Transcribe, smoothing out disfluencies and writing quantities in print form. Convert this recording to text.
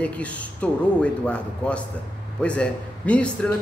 Que estourou o Eduardo Costa? Pois é, minha estrela.